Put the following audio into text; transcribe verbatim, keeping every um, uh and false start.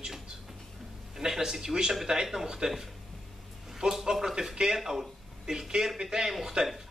Egypt، ان إحنا ال situation بتاعتنا مختلفة، post operative care أو ال care بتاعي مختلف.